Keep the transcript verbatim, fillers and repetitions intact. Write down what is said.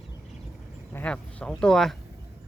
นะครับสองตัว